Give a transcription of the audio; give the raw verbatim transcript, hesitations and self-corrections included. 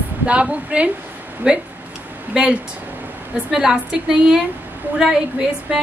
Dabu print with belt, इसमें elastic नहीं है, पूरा एक वेस्ट बैंड।